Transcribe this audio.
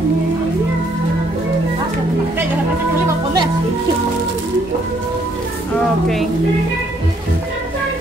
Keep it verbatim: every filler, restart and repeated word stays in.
Ah, se me iba a poner. Ok.